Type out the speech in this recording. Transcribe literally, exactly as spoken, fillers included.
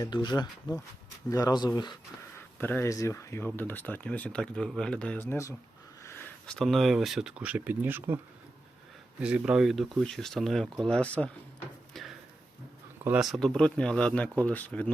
Дуже, ну, для разових переїздів його буде достатньо. Ось він так виглядає знизу. Встановив ось таку ще підніжку. Зібрав її до кучі, встановив колеса. Колеса добротні, але одне колесо відносно.